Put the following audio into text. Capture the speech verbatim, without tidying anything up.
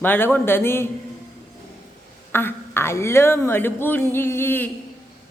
മഴ കൊണ്ട നീ? ആ അല്ല, മഴ പൊന്നില്ലേ.